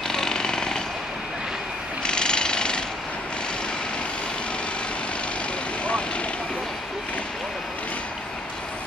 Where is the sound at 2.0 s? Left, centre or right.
Centre.